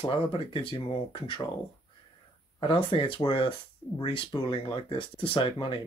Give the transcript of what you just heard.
Slower, but it gives you more control. I don't think it's worth respooling like this to save money.